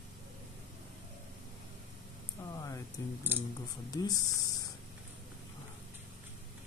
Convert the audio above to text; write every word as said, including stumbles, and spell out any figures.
I think let me go for this.